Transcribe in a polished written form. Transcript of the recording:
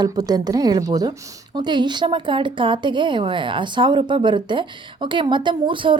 ತಲುಪುತ್ತೆ ಅಂತಲೇ ಹೇಳ್ಬೋದು. ಓಕೆ, ಈ ಶ್ರಮ ಕಾರ್ಡ್ ಖಾತೆಗೆ 1000 ರೂಪಾಯಿ ಬರುತ್ತೆ. ಓಕೆ, ಮತ್ತು 3000.